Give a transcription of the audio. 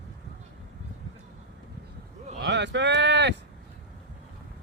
아, nice 패스.